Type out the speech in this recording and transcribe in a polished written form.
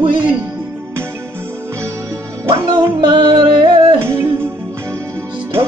Qui, quando il mare sto.